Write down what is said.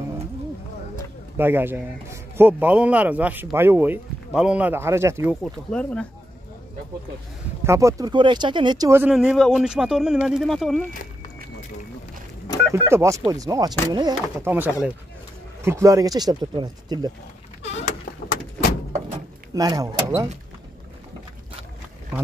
Bagaj. Xo'p, ballonlarimiz вообще боевой. Ballonlarda xarajati yo'q o'rtoqlar, mana. Kapotni bir ko'raylikchi aka, necha o'zini Niva 13 motormi, nima deydi motorni? Pultni bosib qo'ydingizmi? Oching buni, aka, tomosha qilaylik. Pultlarigacha ishlab turibdi mana tillab. Mana o'rtoqlar.